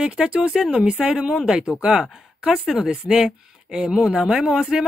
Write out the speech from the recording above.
北朝鮮のミサイル問題とか、かつてのですね、もう名前も忘れま